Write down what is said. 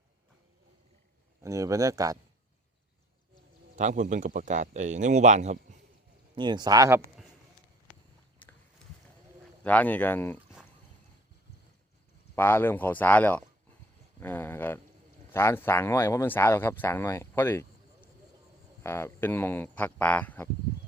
อันนี้บรรยากาศ ทางพุ่นเป็นกับประกาศไอ้ในหมู่บ้านครับ นี่สาครับ สานี่กัน ปลาเริ่มเข้าสาแล้ว ก็ สาสางน้อยเพราะมันสาแล้วครับสางน้อยเพราะได้ เป็นหมองพักปลาครับ